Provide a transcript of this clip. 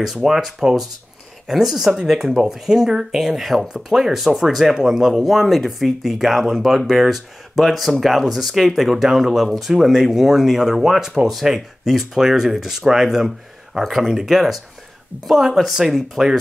Watchposts. And this is something that can both hinder and help the players. So for example, on level 1, they defeat the goblin bugbears, but some goblins escape. They go down to level 2 and they warn the other watchposts, hey, these players, and they describe them, are coming to get us. But let's say the players